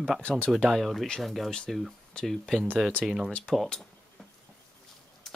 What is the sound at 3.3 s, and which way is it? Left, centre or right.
Speech, centre.